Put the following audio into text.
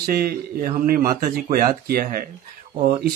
से हमने माता जी को याद किया है और इस।